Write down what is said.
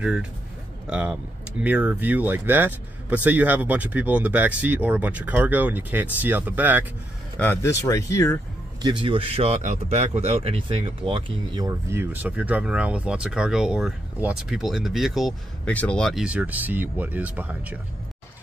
Mirror view like that. But say you have a bunch of people in the back seat or a bunch of cargo and you can't see out the back, this right here gives you a shot out the back without anything blocking your view. So if you're driving around with lots of cargo or lots of people in the vehicle, makes it a lot easier to see what is behind you.